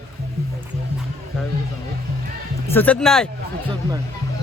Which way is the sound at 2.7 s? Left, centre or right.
Centre.